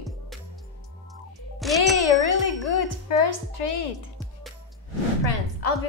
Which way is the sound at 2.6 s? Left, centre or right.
Left.